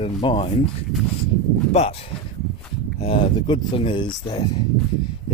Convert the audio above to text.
In mind, but the good thing is that